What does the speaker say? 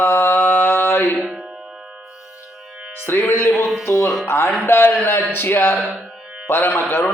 ஸ்ரீவில்லிபுத்தூர் ஆண்டாள் நாச்சியார் பரம.